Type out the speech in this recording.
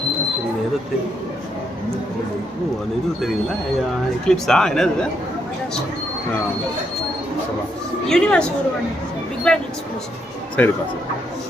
தெரியல, ஏதோ தெரியும். ஓ, அந்த இது தெரியுதுல்ல, எக்லிப்ஸா என்னது? ஆ, சொல்லலாம். யூனிவர்ஸ் உருவானது, big bang explosion. சரிப்பா, சரி.